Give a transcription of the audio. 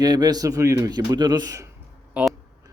GB022 Buderus.